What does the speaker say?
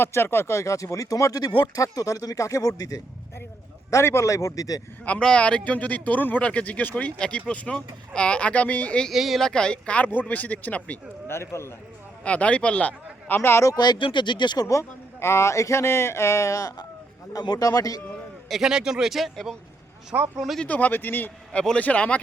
বাচ্চার কয় কয় কাছে বলি, তোমার যদি ভোট থাকতো তাহলে তুমি কাকে ভোট দিতে? দাঁড়িপাল্লায় ভোট দিতে। আমরা আরেকজন যদি তরুণ ভোটারকে জিজ্ঞেস করি একই প্রশ্ন, আগামী এই এই এলাকায় কার ভোট বেশি দেখছেন আপনি? দাঁড়িপাল্লা। দাঁড়িপাল্লা। আমরা আরও কয়েকজনকে জিজ্ঞেস করব। এখানে মোটামুটি এখানে একজন রয়েছে এবং স্বপ্রণোদিতভাবে তিনি বলেছেন আমাকে।